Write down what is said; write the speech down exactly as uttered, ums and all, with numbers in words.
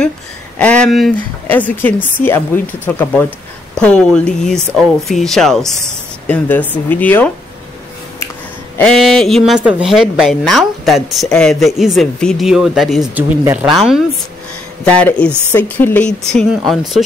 Um, as you can see, I'm going to talk about police officials in this video. Uh, you must have heard by now that uh, there is a video that is doing the rounds, that is circulating on social.